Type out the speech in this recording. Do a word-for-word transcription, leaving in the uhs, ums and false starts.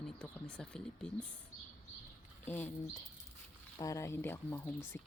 Nito kami sa Philippines. And para hindi ako ma-homesick.